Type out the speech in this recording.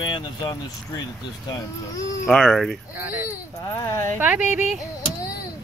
Van that's on this street at this time. So. All righty. Got it. Bye. Bye, baby.